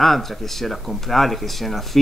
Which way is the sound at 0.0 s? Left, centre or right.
Centre.